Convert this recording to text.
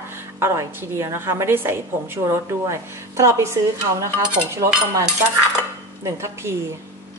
อร่อยทีเดียวนะคะ ไม่ได้ใส่ผงชูรสด้วย ถ้าเราไปซื้อเขานะคะ ผงชูรสประมาณสัก1 ทัพพี